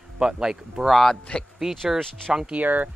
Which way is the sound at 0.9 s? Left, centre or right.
Centre.